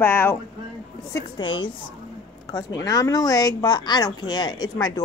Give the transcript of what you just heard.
About 6 days. Cost me an arm and a leg, but I don't care. It's my daughter.